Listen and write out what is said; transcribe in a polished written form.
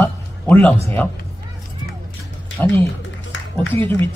올라오세요. 아니, 어떻게 좀.